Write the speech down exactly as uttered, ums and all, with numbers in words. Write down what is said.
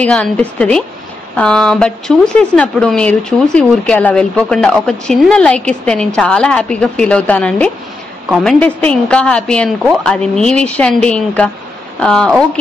అనిపిస్తుంది. బట్ చూసేసినప్పుడు మీరు చూసి ఊరికే అలా వెళ్ళిపోకుండా ఒక చిన్న లైక్ ఇస్తే నేను చాలా హ్యాపీగా ఫీల్ అవుతానండి. కామెంట్ ఇస్తే ఇంకా హ్యాపీ అనుకో, అది మీ విష్ అండి. ఇంకా ఓకే.